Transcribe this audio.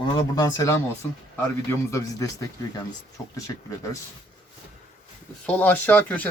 Ona da buradan selam olsun. Her videomuzda bizi destekliyor kendisi. Çok teşekkür ederiz. Sol aşağı köşe.